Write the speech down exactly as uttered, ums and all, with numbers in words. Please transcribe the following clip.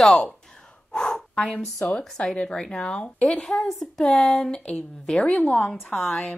So I am so excited right now. It has been a very long time.